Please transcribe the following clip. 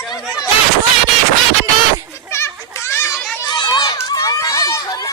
จ้าช่วยดีช่วยกันดี